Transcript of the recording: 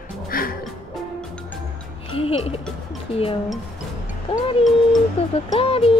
귀여워. 꼬리, 부부 꼬리.